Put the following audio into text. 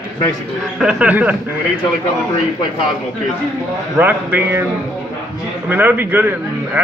Basically. And when E-Telly comes to 3, you play Cosmo Kids. Rock Band. I mean, that would be good in